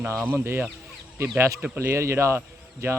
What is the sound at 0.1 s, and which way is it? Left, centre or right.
Speech, right.